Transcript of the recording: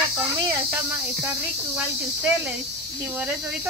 La comida está rico igual que usted, le dice. Y por eso ahorita.